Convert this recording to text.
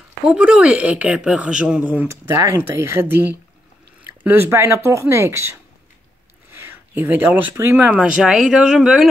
Hoe bedoel je, ik heb een gezonde hond? Daarentegen, die lust bijna toch niks. Je vindt alles prima, maar zij, dat is een beun.